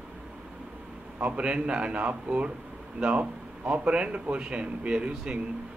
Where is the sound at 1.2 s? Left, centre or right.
Right.